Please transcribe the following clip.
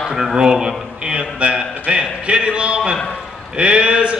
And rolling in that event. Katie Lallman is